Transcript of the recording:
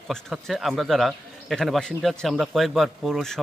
কষ্ট হচ্ছে। আমরা যারা এখানে বাসিন্দা আছি, আমরা কয়েকবার পৌরসভা।